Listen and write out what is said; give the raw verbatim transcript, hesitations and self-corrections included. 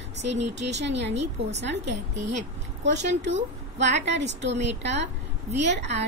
उसे न्यूट्रिशन यानी पोषण कहते हैं। Question two, what are stomata, where are